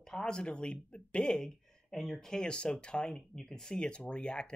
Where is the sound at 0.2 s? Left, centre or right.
Centre.